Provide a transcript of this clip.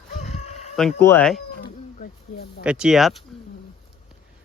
ต้นกล้วย กระเจี๊ยบ กระเจี๊ยบ